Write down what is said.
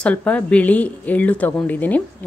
ಸ್ವಲ್ಪ ಬಿಳಿ ಎಳ್ಳು ತೊಗೊಂಡಿದ್ದೀನಿ.